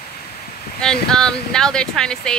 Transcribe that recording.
And now they're trying to say